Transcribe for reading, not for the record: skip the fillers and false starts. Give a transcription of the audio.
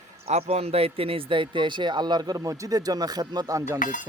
আপন দায়িত্বে নিজ দায়িত্বে এসে আল্লাহর ঘর মসজিদের জন্য খেদমত আঞ্জাম দিচ্ছে।